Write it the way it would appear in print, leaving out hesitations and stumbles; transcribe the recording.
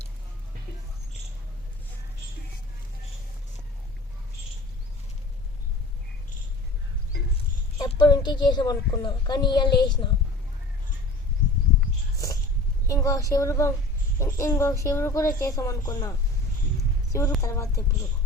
ఎప్పటి నుంచి చేసామనుకున్నా కానీ ఇవాళ వేసిన. ఇంకో శివుడు కూడా చేసామనుకున్నా. శివుడు తర్వాత ఇప్పుడు.